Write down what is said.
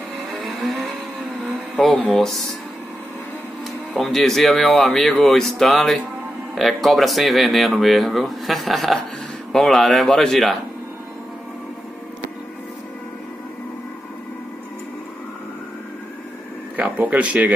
Ô moço. Como dizia meu amigo Stanley, é cobra sem veneno mesmo, viu? Vamos lá, né? Bora girar. Daqui a pouco ele chega.